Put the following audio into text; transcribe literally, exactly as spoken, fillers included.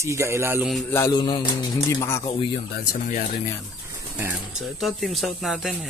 Siga, eh, lalong, lalo nang hindi makakauwi yun dahil sa nangyari na yan. Ayan. So ito, Team South natin.